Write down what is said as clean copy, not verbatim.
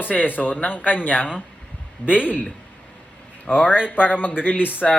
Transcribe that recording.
Proseso ng kanyang bail. Alright, para mag-release.